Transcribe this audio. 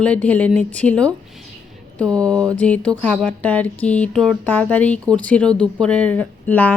ঢেলে নিচ্ছিল। তো যেহেতু খাবারটা আর কি তো তাড়াতাড়ি করছিল দুপুরের।